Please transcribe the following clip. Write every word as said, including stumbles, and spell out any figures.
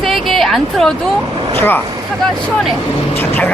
세게 안 틀어도 차가 차가 시원해. 차 잘.